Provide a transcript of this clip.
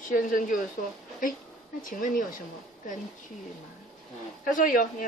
先生就是说，哎，那请问你有什么根据吗？他说有，你。